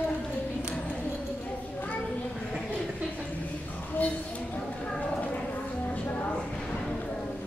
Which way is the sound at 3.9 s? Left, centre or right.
Left.